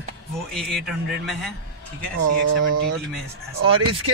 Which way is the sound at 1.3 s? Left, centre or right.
Centre.